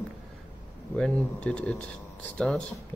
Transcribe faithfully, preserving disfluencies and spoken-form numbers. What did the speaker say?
When did it start?